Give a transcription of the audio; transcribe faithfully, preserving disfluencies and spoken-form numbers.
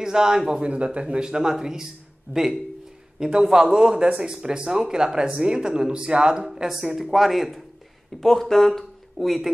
A envolvendo o determinante da matriz B. Então, o valor dessa expressão que ele apresenta no enunciado é cento e quarenta. E, portanto, o item